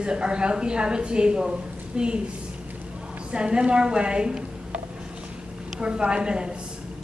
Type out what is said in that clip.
Our Healthy Habit table. Please send them our way for 5 minutes.